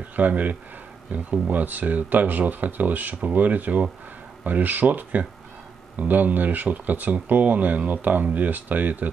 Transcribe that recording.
Камере инкубации. Также вот хотелось еще поговорить о решетке. Данная решетка оцинкованная, но там, где стоит